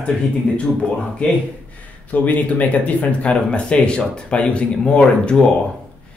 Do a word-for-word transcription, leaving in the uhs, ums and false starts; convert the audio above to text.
After hitting the two ball, okay? So we need to make a different kind of massé shot by using more draw.